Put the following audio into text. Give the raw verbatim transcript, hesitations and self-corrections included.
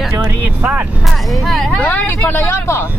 Teoritfall. Här, här, här. Birdie kollar jag på.